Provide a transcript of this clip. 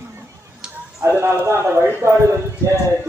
அதனாலதான் அந்த வழிபாடு வந்து.